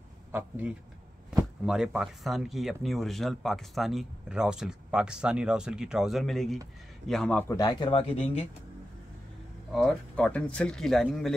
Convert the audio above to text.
अपनी हमारे पाकिस्तान की अपनी ओरिजिनल पाकिस्तानी राव सिल्क की ट्राउज़र मिलेगी, यह हम आपको डाई करवा के देंगे। और कॉटन सिल्क की लाइनिंग मिलेगी।